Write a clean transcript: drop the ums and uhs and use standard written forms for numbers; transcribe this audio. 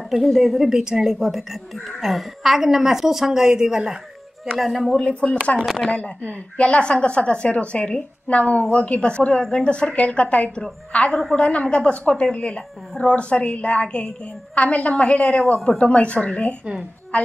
ಇಲ್ಲದೆ ಇದ್ರೆ ಬೀಚನಹಳ್ಳಿಗೆ ಹೋಗ್ಬೇಕಾಗ್ತಿತ್ತು. ಆಗ ನಮ್ಮ ಹಸು ಸಂಘ ಇದೀವಲ್ಲ, ಎಲ್ಲ ನಮ್ಮ ಊರ್ಲಿ ಫುಲ್ ಸಂಘಗಳೆಲ್ಲ, ಎಲ್ಲ ಸಂಘ ಸದಸ್ಯರು ಸೇರಿ ನಾವು ಹೋಗಿ ಬಸ್ ಗಂಡಸರು ಕೇಳ್ಕೊತಾ ಇದ್ರು. ಆದ್ರೂ ಕೂಡ ನಮ್ಗೆ ಬಸ್ ಕೊಟ್ಟಿರ್ಲಿಲ್ಲ, ರೋಡ್ ಸರಿ ಇಲ್ಲ ಹಾಗೆ ಹೀಗೆ ಅಂತ. ಆಮೇಲೆ ನಮ್ಮ ಮಹಿಳೆಯರೇ ಹೋಗ್ಬಿಟ್ಟು ಮೈಸೂರಲ್ಲಿ.